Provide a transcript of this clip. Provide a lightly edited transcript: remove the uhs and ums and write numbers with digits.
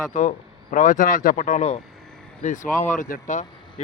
ప్రవచనాలు చెప్పడంలో శ్రీ స్వామివారు దిట్ట.